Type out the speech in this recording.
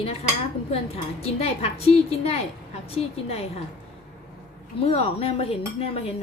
นะคะเพื่อนๆค่ะ กินได้ผักชีกินได้ ผักชีกินได้ค่ะ มือออกแนมมาเห็นแนมมาเห็น。